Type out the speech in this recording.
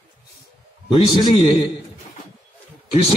तो इसलिए किसी।